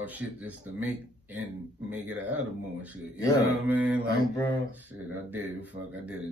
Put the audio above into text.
Shit just to make and make it an edible and shit. You know what I mean? Like, bro. Shit, I did. Fuck, I did.